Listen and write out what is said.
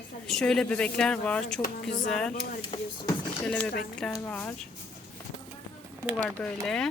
Şöyle bebekler var. Çok güzel. Şöyle bebekler var. Bu var böyle.